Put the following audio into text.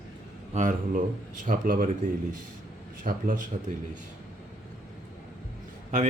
আর হলো শাপলা বাড়িতে ইলিশ, শাপলার সাথে ইলিশ। আমি।